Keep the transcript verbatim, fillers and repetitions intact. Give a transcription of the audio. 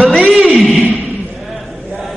Believe.